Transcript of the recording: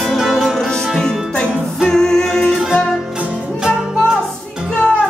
Respiro, tenho vida, não posso ficar.